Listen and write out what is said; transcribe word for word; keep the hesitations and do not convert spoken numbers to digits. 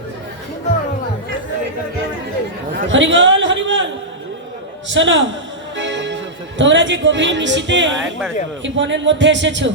হরিবল হরিবল। শোনো, তোমরা যে গভীর নিশীতে এই বনের মধ্যে এসেছো।